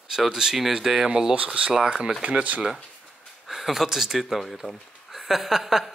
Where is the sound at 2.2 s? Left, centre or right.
Right.